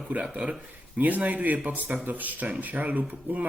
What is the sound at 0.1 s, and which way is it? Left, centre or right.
Speech, right.